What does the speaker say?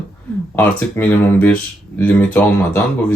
Artık minimum bir limit olmadan bu.